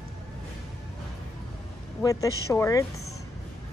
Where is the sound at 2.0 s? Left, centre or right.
Centre.